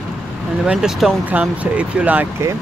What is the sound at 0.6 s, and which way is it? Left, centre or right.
Speech, centre.